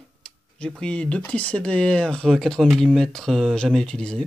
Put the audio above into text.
J'ai pris deux petits CDR 80 mm jamais utilisés.